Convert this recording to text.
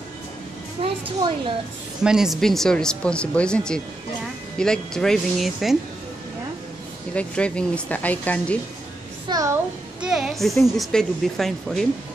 Where's toilets? Man has been so responsible, isn't it? Yeah. You like driving, Ethan? Yeah. You like driving Mr. Eye Candy? So, this... You think this bed will be fine for him?